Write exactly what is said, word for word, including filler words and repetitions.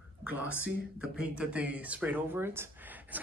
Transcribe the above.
glossy, the paint that they sprayed over it. It's